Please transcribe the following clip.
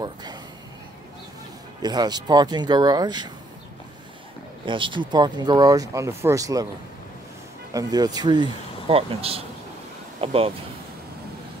Work. It has parking garage. It has two parking garage on the first level, and there are three apartments above.